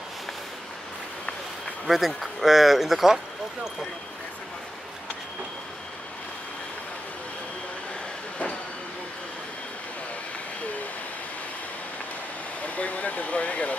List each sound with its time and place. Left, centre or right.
1.9 s speech: centre
12.6 s speech: left